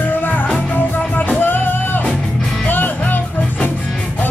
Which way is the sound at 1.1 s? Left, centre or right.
Left.